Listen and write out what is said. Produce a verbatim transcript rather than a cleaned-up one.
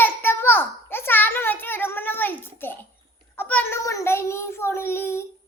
എത്തുമ്പോ ഞാൻ സാധനം വെച്ച് വരുമ്പോ വലിച്ചിട്ടേ. അപ്പൊ ഒന്നും ഉണ്ടായിനി ഫോണില്.